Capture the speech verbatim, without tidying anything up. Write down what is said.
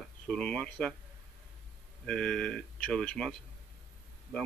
Sorun varsa e, çalışmaz. Ben